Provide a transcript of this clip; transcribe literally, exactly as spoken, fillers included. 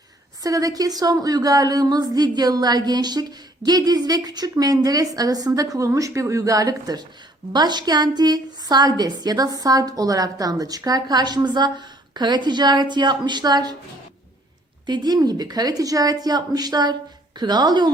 Sıradaki son uygarlığımız Lidyalılar gençlik. Gediz ve Küçük Menderes arasında kurulmuş bir uygarlıktır. Başkenti Sardes ya da Sard olaraktan da çıkar karşımıza. Kara ticareti yapmışlar. Dediğim gibi kara ticareti yapmışlar. Kral yolu.